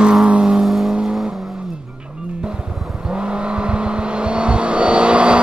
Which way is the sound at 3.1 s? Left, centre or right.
Right.